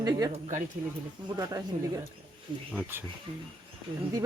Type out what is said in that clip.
গাড়ি ঠেলে ফেলে। বুড়াটা হিন্দিকে। আচ্ছা। দিবে।